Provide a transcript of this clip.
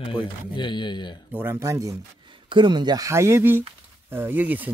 보이죠? 예. 노란 반지. 그러면 이제 하엽이 여기서.